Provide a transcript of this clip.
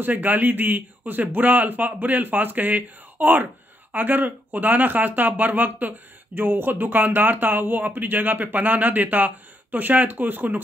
उसे गाली दी, उसे बुरे अल्फाज कहे और अगर खुदा न खास्ता बर वक्त जो दुकानदार था वो अपनी जगह पे पनाह ना देता तो शायद को उसको।